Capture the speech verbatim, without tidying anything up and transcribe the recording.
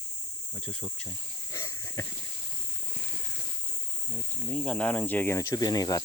어쩔 수 없죠. 능이가 나는 지역에는 주변에.